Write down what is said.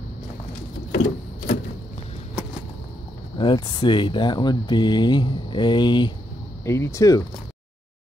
Let's see, that would be a 82.